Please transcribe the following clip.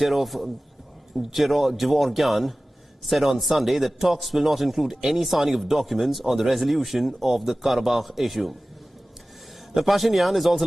Gevorgyan said on Sunday that talks will not include any signing of documents on the resolution of the Karabakh issue. Now, Pashinyan is also